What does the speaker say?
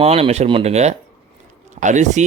மெஷர்மெண்ட்டுங்க. அரிசி.